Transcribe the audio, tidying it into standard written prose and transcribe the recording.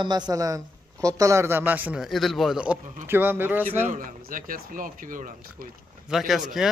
Masalan, kattalardan mashina Edilboyda olib kelib ham beraverasizlarmi? Beraveramiz. Zakaz bilan olib kelib beraveramiz qo'yni. Zakazga.